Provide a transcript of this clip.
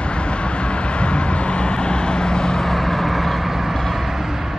(no speech)